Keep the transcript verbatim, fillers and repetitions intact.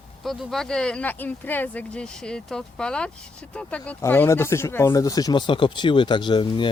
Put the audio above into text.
Pod uwagę na imprezę gdzieś y, to odpalać, czy to tak odpalić na Ale one dosyć, Sylwestra? one dosyć mocno kopciły, także nie.